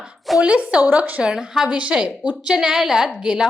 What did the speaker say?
Police संरक्षण हा विषय उच्च न्यायालयात गेला.